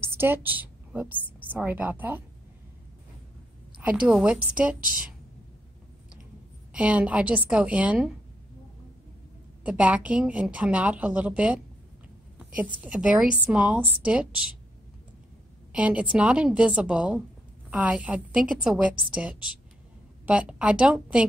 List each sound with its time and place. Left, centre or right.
0.0 s a woman's voice: centre
3.8 s a woman's voice: centre
4.7 s a woman's voice: right
6.7 s a woman's voice: centre
9.6 s a woman's voice: centre
15.7 s a woman's voice: centre